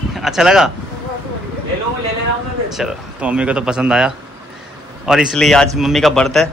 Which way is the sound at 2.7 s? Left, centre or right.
Centre.